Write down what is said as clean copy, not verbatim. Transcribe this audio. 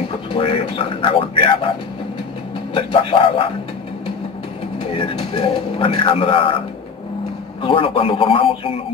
Fue, o sea, la golpeaba, la estafaba. Alejandra, pues bueno, cuando formamos un